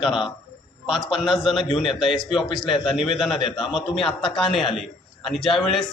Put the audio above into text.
करा, 50-50 जण घेऊन येता, SP ऑफिसला येता, निवेदनं देता, मग तुम्ही आत्ता का नाही आले? आणि ज्यावेळेस